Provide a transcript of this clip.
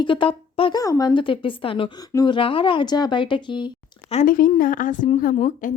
నీకు తప్పగా ఆ మందు తెప్పిస్తాను, నువ్వు రా రాజా బయటకి. అది విన్న ఆ సింహము.